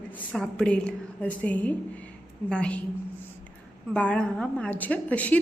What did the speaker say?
सापडेल असे नाही. बाळा, माझी अशी.